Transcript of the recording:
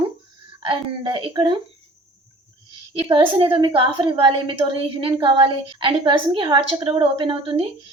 And ఇక్కడ ఈ person ఏదో మీకు ఆఫర్ ఇవ్వాలి, మీతో రీయూనియన్ కావాలి. అండ్ ఈ పర్సన్కి హార్ట్ చక్ర కూడా ఓపెన్ అవుతుంది.